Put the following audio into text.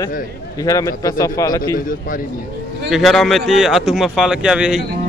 É. Que geralmente o pessoal fala que... Que geralmente a turma fala que a vez.